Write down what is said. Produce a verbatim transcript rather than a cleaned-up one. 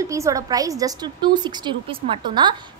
பீஸோட price just two sixty rupees மட்டும்தான்.